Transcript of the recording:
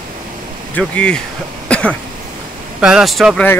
जो कि पहला स्टॉप रहेगा।